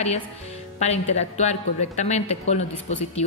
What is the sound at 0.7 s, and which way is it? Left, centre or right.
Speech, centre.